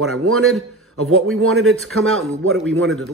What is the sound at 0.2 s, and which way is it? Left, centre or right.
Speech, right.